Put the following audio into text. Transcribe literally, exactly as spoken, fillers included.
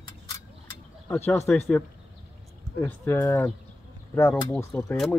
Aceasta este, este prea robustă, o tăiem.